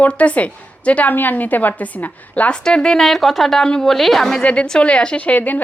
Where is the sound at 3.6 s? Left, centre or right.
Centre.